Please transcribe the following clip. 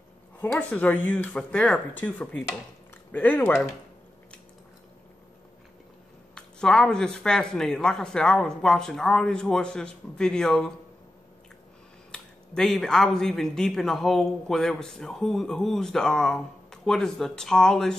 Horses are used for therapy too for people. But anyway, so I was just fascinated. Like I said, I was watching all these horses videos. I was even deep in the hole where there was what is the tallest